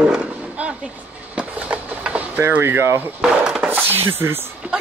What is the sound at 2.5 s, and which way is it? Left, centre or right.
Chopping, right.